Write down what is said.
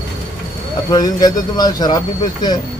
अब थोड़े दिन कहते तुम शराब भी बेचते हैं।